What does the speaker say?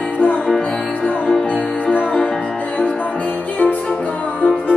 Please don't, please don't, please don't. There's no need to come.